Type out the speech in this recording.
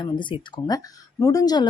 வந்து சேர்த்துக்கோங்க. முடிஞ்ச அளவு.